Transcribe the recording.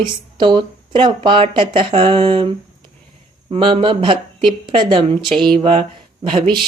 स्तोत्रपाठतः। मम भक्तिप्रदं चैव।